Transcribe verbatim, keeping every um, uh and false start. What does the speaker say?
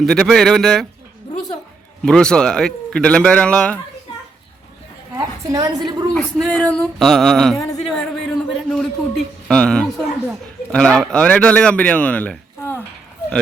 എന്തിന്റെ പേര് അവന്റെ? ബ്രൂസോ. ബ്രൂസോ? കിട്ടലം പേരാണല്ലോ. അച്ഛന്റെ മനസ്സിൽ ബ്രൂസ് എന്ന് പേര് വന്നു. ആ ആ ആ എന്റെ മനസ്സിൽ വേറെ പേര് വന്നു. രണ്ടും കൂടി കൂട്ടി ആ ആ. ബ്രൂസോ എന്നിട്ടാ. അല്ല, അവനായിട്ട് നല്ല കമ്പനിയാന്ന് തോന്നല്ലേ? ആ.